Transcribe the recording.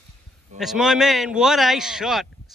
That's my man. What a shot.